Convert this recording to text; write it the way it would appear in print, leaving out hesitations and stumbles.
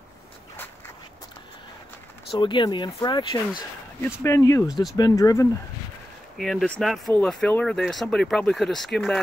So again, the Infractions, it's been used, it's been driven, and it's not full of filler. Somebody probably could have skimmed that